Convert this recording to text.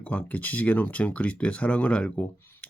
함께 지식에 넘치는 그리스도의 사랑을 알고.